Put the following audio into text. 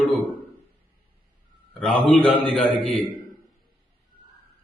రాహుల్ గాంధీ గారికి.